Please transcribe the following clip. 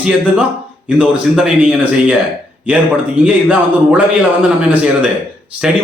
விஷயத்துக்கும் இந்த ஒரு சிந்தனை நீங்கள் என்ன செய்யுங்க, ஏற்படுத்திக்கிங்க. இதுதான் வந்து ஒரு உளவியலை வந்து நம்ம என்ன செய்யறது, ஸ்டடி.